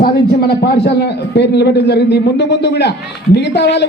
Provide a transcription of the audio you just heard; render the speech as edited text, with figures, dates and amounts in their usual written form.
సాధించి మన పాఠశాల పేరు నిలబెట్టడం జరిగింది. ముందు ముందు కూడా మిగతా వాళ్ళు.